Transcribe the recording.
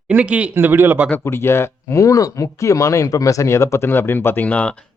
இன்னைக்கு இந்த வீடியோவில் பார்க்கக்கூடிய மூணு முக்கியமான இன்ஃபர்மேஷன் எதை பற்றினது அப்படின்னு பார்த்தீங்கன்னா,